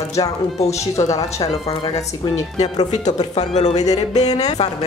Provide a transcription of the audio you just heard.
Già un po' uscito dalla cellophane, ragazzi, quindi ne approfitto per farvelo vedere bene.